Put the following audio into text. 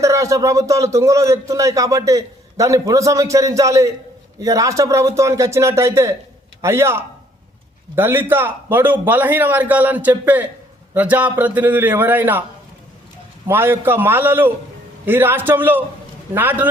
రాష్ట్ర ప్రభుత్వాలు తుంగలో ఎక్కుతున్నాయి కాబట్టి దాన్ని పునఃసమీక్షరించాలి. ఇక రాష్ట్ర ప్రభుత్వానికి వచ్చినట్టయితే అయ్యా, దళిత బడు బలహీన వర్గాలని చెప్పే ప్రజాప్రతినిధులు ఎవరైనా మా యొక్క మాలలు ఈ రాష్ట్రంలో నాటి.